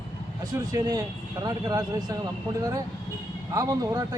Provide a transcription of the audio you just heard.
ಹಸಿರು ಸೇನೆ ಕರ್ನಾಟಕ ರಾಜ್ಯ ರೈತ ಸಂಘ ಹಮ್ಮಿಕೊಂಡಿದ್ದಾರೆ. ಆ ಒಂದು ಹೋರಾಟ.